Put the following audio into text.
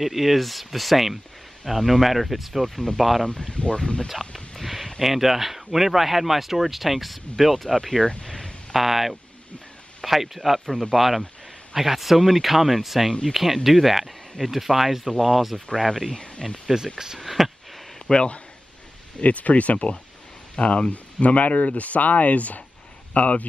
It is the same, no matter if it's filled from the bottom or from the top. And whenever I had my storage tanks built up here, I piped up from the bottom. I got so many comments saying, you can't do that. It defies the laws of gravity and physics. Well, it's pretty simple. No matter the size of